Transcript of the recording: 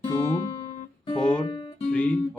2 4 3।